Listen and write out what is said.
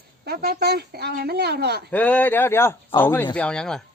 ไปไปไปไปเอาให้มันแล้วเถอะ เฮ้ยเดี๋ยวเดี๋ยวสองคนนี้สิไปเอาหยังล่ะ